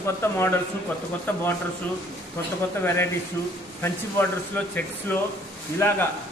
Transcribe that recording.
కొత్త మోడల్స్, కొత్త కొత్త బార్డర్స్, కొత్త కొత్త వెరైటీస్, కంచి బార్డర్స్లో, చెక్స్లో ఇలాగా.